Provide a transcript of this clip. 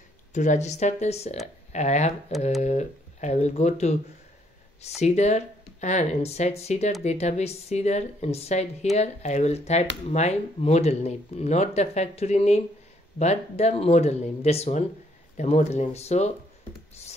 To register this, I will go to Seeder, and inside Seeder, database seeder, inside here I will type my model name, not the factory name, but the model name, this one, the model name. So.